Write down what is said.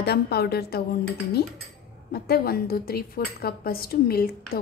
ಬಾದಾಮ್ powder ತೊಗೊಂಡಿದ್ದೀನಿ ಮತ್ತು ಒಂದು 3/4 ಕಪ್ಪಷ್ಟು ಮಿಲ್ಕ್.